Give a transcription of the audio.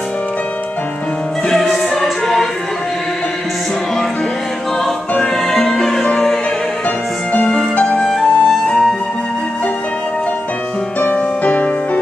This a joyful hymn, of praise.